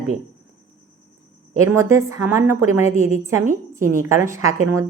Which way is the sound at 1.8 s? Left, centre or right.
Centre.